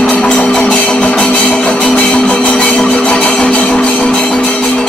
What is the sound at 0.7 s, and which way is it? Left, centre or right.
Music, left.